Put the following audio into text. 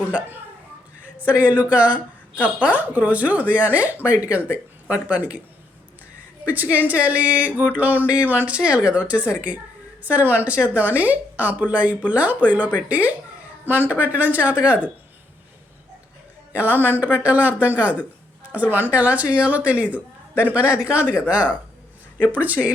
సరే, ఎలుక కప్ప ఒకరోజు ఉదయాన్నే బయటికి వెళ్తాయి వాటి పనికి. పిచ్చుక ఏం చేయాలి? గూట్లో ఉండి వంట చేయాలి కదా వచ్చేసరికి. సరే వంట చేద్దామని ఆ పుల్ల ఈ పుల్ల పొయ్యిలో పెట్టి మంట పెట్టడం చేత కాదు. ఎలా మంట పెట్టాలో అర్థం కాదు, అసలు వంట ఎలా చేయాలో తెలియదు. దాని పని అది కాదు కదా, ఎప్పుడు.